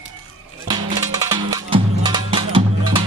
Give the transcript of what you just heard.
(no speech)